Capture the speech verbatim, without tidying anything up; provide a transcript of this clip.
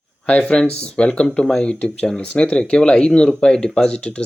Hi friends, welcome to my YouTube channel. ಸ್ನೇಹಿತರೆ, ಕೇವಲ ಐದುನೂರು ರೂಪಾಯಿ ಡಿಪಾಸಿಟ್ ಇಟ್ಟರೆ.